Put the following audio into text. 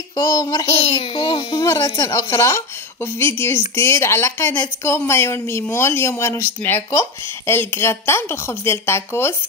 مرحبا بكم مرة أخرى وفي فيديو جديد على قناتكم مايون ميمون. اليوم غنوجد معكم الكغاتان بالخبز ديال تاكوس.